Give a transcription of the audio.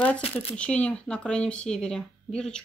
Называется «Приключения на Крайнем Севере». Бирочка.